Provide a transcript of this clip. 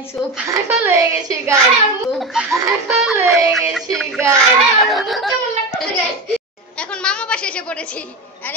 ও পাগল হয়ে গেছে গাইস, ও পাগল হয়ে গেছে গাইস। এখন মামা পাশে এসে পড়েছি। আর।